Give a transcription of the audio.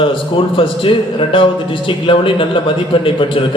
School first, ரெண்டாவது district லெவலில் நல்ல மதிப்பெண்ணை பெற்றிருக்கிறார்.